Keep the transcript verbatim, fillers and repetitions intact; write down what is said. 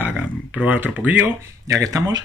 Probar otro poquillo, ya que estamos.